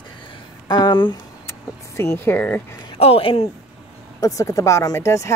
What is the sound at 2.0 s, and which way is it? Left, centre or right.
Speech, left.